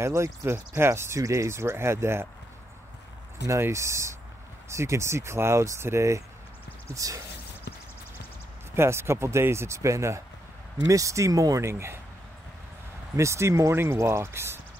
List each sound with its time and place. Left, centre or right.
0.0 s speech: right
3.4 s speech: right
8.7 s speech: right
13.1 s speech: right